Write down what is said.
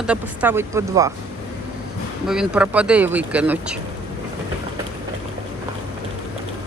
Треба поставити по два, бо він пропаде і викинуть.